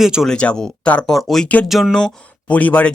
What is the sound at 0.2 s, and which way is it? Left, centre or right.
Speech, centre.